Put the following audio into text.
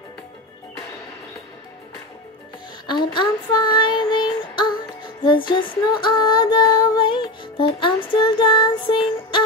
And I'm finding out there's just no other way that I'm still dancing.